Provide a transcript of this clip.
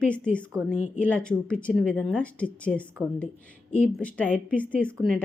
Piece తీసుకొని ఇలా చూపించిన విధంగా స్టిచ్ చేసుకోండి. ఈ స్ట్రైట్ పీస్ తీసుకునే.